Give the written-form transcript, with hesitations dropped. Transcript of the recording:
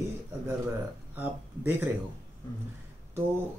अगर आप देख रहे हो तो।